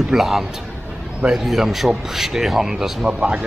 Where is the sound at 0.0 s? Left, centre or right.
Centre.